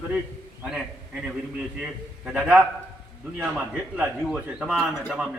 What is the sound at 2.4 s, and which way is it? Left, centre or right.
A man's voice, centre.